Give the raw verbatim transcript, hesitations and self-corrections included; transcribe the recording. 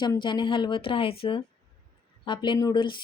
चमच्याने हलवत राहायचं. आपले नूडल्स.